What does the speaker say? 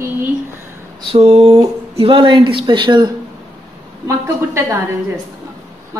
So ఇవాళ ఏంటి special? మక్కబుట్ట గారెలు చేస్తున్నాం.